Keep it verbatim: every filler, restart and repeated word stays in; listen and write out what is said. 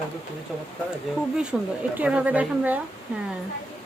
খুবই চমৎকার, এই যে খুবই সুন্দর। একটু এভাবে দেখেন ভাইয়া। হ্যাঁ।